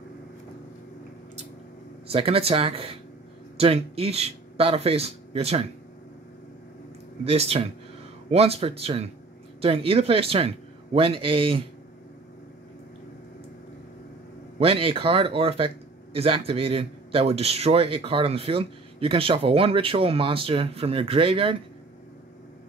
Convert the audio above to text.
Second attack. During each battle phase, your turn. This turn. Once per turn. During either player's turn, when a card or effect is activated that would destroy a card on the field, you can shuffle one ritual monster from your graveyard.